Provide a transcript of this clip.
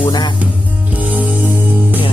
นะฮะ